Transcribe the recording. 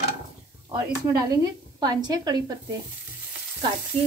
और इसमें डालेंगे 5-6 कड़ी पत्ते काट के।